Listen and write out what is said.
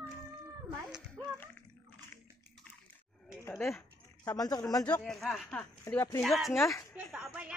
Tade, cha·manjok, ringmanjok. Indiba pringjok chinga.